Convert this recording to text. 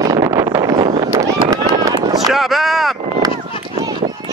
Nice job, Em!